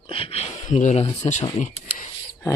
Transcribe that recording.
জোড়া আছে সবই।